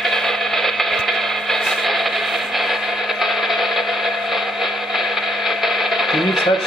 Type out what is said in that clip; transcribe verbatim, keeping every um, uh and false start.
Can you touch